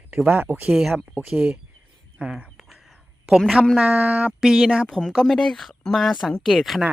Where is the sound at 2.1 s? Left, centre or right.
Centre.